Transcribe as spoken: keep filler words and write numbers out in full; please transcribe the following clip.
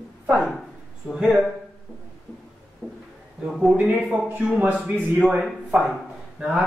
five. So here the coordinate for Q must be zero and five. Now I have